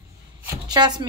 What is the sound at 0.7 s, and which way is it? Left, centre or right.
Speech, centre.